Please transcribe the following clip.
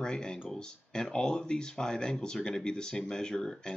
Right angles, and all of these 5 angles are going to be the same measure, and